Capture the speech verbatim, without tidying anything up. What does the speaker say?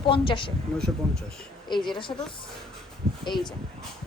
পঞ্চাশে। নয়শো পঞ্চাশ। এই যে এটার সাথে এই যে।